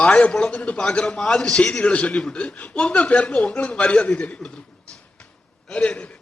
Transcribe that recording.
வாயை பொளந்துக்கிட்டு பாக்குற மாதிரி செய்திகளை சொல்லிவிட்டு உங்க பேர்ல உங்களுக்கு மரியாதை தேடி கொடுத்துருக்கணும்.